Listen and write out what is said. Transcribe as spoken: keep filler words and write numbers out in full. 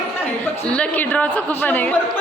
Lucky ड्रॉचं coupon आहे.